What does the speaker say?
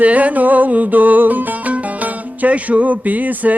Oldun. Keşu pise.